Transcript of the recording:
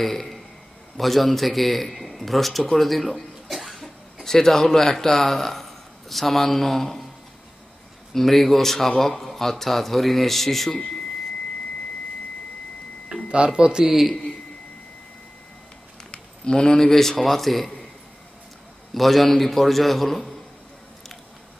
ভজন থেকে ভ্রষ্ট করে দিল। সেটা হলো একটা সামান্য মৃগ শাবক, অর্থাৎ হরিণের শিশু। তার প্রতি মনোনিবেশ হওয়াতে ভজন বিপর্যয় হলো।